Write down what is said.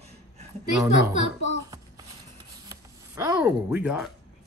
No, no. Football. Oh, we got.